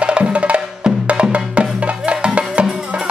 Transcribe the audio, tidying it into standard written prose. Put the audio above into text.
(no speech)